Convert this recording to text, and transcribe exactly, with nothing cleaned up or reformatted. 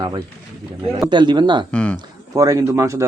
না ভাই, তেল দিবেন না, হুম। পরে কিন্তু মাংস দেওয়া।